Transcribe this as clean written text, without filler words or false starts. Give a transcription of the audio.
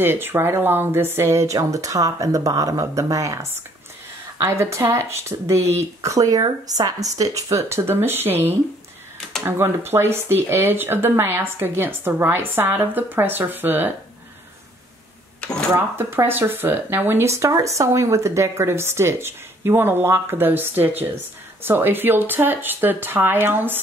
Stitch right along this edge on the top and the bottom of the mask. I've attached the clear satin stitch foot to the machine. I'm going to place the edge of the mask against the right side of the presser foot. Drop the presser foot. Now when you start sewing with a decorative stitch, you want to lock those stitches. So if you'll touch the tie-on